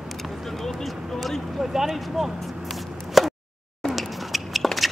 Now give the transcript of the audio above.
Let's go, Northy. Go, Danny, come on.